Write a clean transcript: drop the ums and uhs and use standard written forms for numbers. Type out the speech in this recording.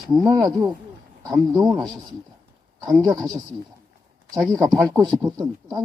정말 아주 감동을 하셨습니다. 감격하셨습니다. 자기가 밟고 싶었던 땅.